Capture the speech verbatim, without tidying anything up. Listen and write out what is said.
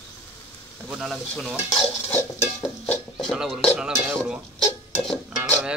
அதை போட்டு நல்லா மிக்ஸ் பண்ணுவோம். நல்லா ஒரு நிமிஷம் நல்லா வேக விடுவோம். நல்லா வேக.